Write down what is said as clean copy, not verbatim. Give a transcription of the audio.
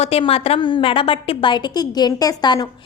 మాత్రం మెడబట్టి బయటికి గెంటేస్తాను.